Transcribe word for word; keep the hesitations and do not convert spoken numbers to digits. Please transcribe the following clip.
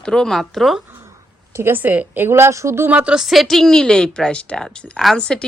মাত্র, ঠিক আছে? এগুলা শুধুমাত্র সেটিং নিলে এই প্রাইসটা, আনসেটিং।